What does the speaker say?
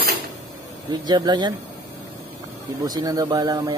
Quick job lang yan. Ibusin lang daw bala mamaya.